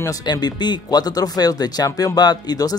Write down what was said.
MVP, 4 trofeos de Champion Bat y 2